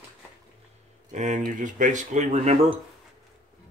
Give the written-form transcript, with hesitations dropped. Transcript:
And you just basically remember.